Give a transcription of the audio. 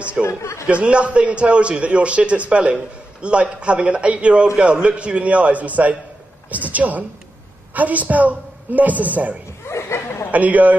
School. Because nothing tells you that you're shit at spelling like having an 8-year-old girl look you in the eyes and say, "Mr. John, how do you spell necessary?" And you go,